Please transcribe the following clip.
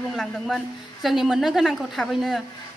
बुंलांदोंमोन जोंनि मोननो गोनांखौ थाबैनो।